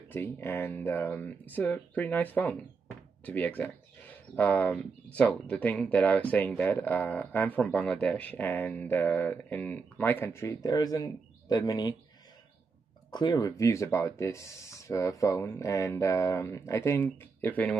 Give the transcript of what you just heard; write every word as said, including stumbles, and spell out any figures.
And um, it's a pretty nice phone, to be exact. Um, so the thing that I was saying that uh, I'm from Bangladesh, and uh, in my country there isn't that many clear reviews about this uh, phone, and um, I think if anyone